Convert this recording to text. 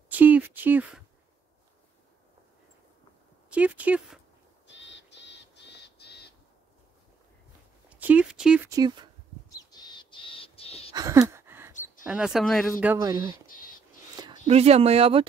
Чиф, чиф. Чиф, чиф. Чиф, чиф, чиф. Она со мной разговаривает. Друзья мои, а вот